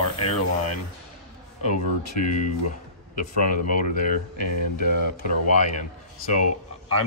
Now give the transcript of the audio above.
Our airline over to the front of the motor there and put our Y in. So I'm